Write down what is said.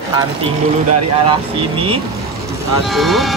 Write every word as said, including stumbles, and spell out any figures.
Hunting dulu dari arah sini. Satu.